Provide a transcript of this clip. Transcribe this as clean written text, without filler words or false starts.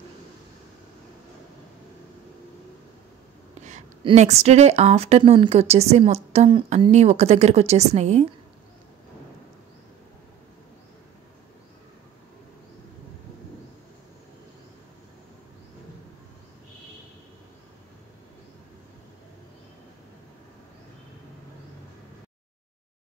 Next day ఆఫ్టర్నూన్కి వచ్చేసి మొత్తం అన్నీ ఒక దగ్గరకు వచ్చేసినాయి.